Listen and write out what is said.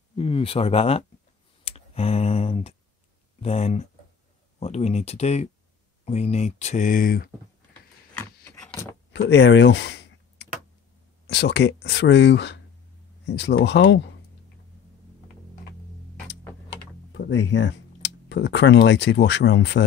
Ooh, sorry about that. And then what do we need to do? We need to put the aerial socket through its little hole. Put the crenelated washer on first.